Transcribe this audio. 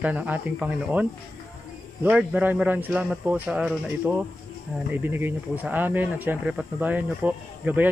Ng ating Panginoon. Lord, maraming maraming salamat po sa araw na ito na ibinigay niyo po sa amin at syempre patnubayan niyo po, gabayan.